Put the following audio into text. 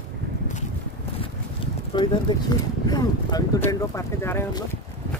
तो इधर देखिए अभी तो डेंड्रो पार्क के जा रहे हैं हम लोग।